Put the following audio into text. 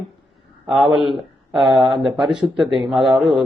அவள் அந்த பரிசுத்தத்தையும், அதாவது